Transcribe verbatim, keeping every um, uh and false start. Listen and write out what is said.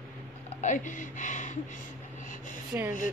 I... Sand.